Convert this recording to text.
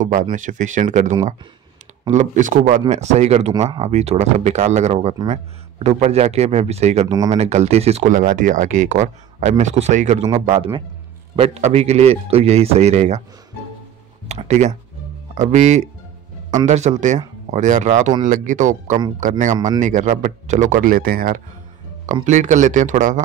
को बाद में सफिशिएंट कर दूंगा, मतलब इसको बाद में सही कर दूंगा। अभी थोड़ा सा बेकार लग रहा होगा तुम्हें, बट ऊपर जाके मैं अभी सही कर दूंगा। मैंने गलती से इसको लगा दिया आगे एक और, अब मैं इसको सही कर दूंगा बाद में, बट अभी के लिए तो यही सही रहेगा, ठीक है। अभी अंदर चलते हैं। और यार रात होने लग गई तो कम करने का मन नहीं कर रहा, बट चलो कर लेते हैं यार, कंप्लीट कर लेते हैं थोड़ा सा।